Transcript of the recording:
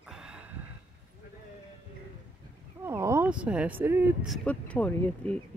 Ja, så här ser det ut på torget i